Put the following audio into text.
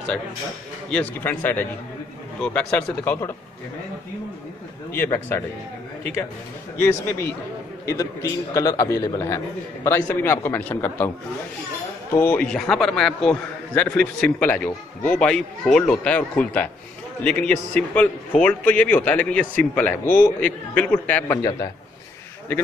Side, ये इसकी front side है जी। तो बैक साइड से दिखाओ थोड़ा, ये बैक साइड है जी, ठीक है। ये इसमें भी इधर 3 कलर अवेलेबल हैं, प्राइस भी मैं आपको मेंशन करता हूँ। तो यहाँ पर मैं आपको Z flip simple है जो, वो भाई फोल्ड होता है और खुलता है, लेकिन ये सिंपल फोल्ड तो ये भी होता है, लेकिन ये सिंपल है, वो एक बिल्कुल टैब बन जाता है। लेकिन।